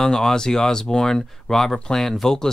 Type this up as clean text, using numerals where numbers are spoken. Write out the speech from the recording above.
Ozzy Osbourne, Robert Plant, and vocalist.